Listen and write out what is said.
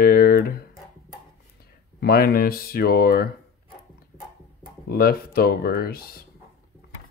Minus your leftovers.